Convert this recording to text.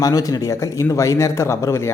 മനോജ് നെടിയാക്കൽ. ഇന്ന് വൈകുന്നേരത്തെ റബ്ബർ വിലയാണ്.